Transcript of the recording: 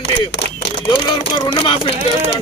ఎవరెవరికో రుణమాఫీలు చేస్తాను.